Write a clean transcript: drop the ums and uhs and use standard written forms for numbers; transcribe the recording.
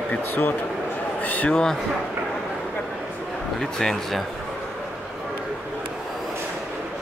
500. Все. Лицензия.